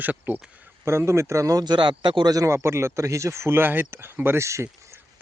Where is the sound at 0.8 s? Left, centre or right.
Right.